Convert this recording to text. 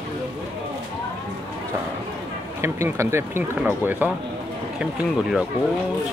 자, 캠핑카인데 핑크라고 해서 캠핑놀이라고.